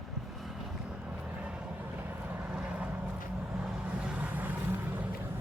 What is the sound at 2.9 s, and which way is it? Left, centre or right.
Vehicle, right.